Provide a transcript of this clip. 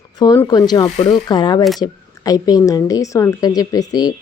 Phone కొంచెం అప్పుడు ఖరాబ్ అయిపోయిందండి. సో అందుకని చెప్పేసి.